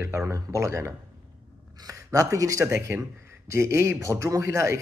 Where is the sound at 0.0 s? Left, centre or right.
Right.